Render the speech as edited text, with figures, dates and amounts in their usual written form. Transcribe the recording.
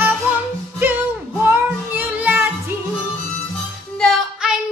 I want to warn you, laddie, though I